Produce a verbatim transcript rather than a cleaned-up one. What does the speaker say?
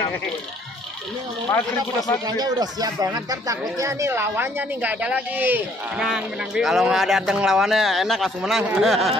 Ini ngomong Maghrib udah maghrib. Udah siap banget, ntar takutnya nih lawannya nih nggak ada lagi. Menang, menang. Kalau nggak datang lawannya enak langsung menang.